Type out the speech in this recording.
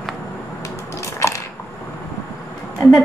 And then